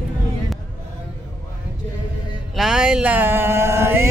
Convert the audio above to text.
Láíláí.